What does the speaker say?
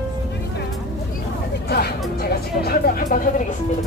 자, 제가 지금 설명 한번 해드리겠습니다.